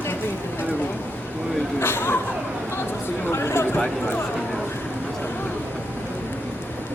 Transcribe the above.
아이고, 오늘도 이렇게 소중한 분들이 많이 와주셨네요. 감사합니다.